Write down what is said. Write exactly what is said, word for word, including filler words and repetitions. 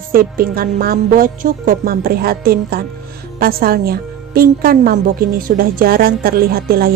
Nasib Pinkan Mambo cukup memprihatinkan. Pasalnya, Pinkan Mambo kini sudah jarang terlihat di layar.